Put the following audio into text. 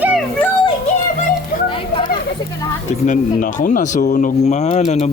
Tignan, naku, nasunog mahal. Ano?